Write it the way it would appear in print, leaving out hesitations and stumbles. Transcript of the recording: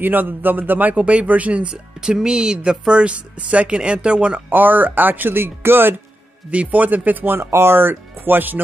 You know, the Michael Bay versions, to me, the first, second, and third one are actually good. The fourth and fifth one are questionable.